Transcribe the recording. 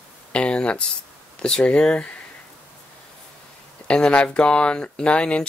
And that's this right here. And then I've gone 9 inches.